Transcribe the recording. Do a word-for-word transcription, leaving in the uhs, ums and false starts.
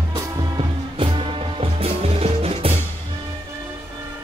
(no speech)